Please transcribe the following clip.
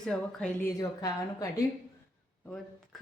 હવે ખાઈ લઈએ. જો ખાવાનું કાઢ્યું હવે.